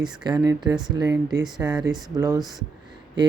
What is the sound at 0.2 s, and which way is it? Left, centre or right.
Speech, centre.